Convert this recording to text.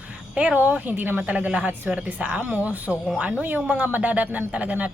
Pero hindi naman talaga lahat swerte sa amo. So kung ano yung mga madadatnan talaga natin.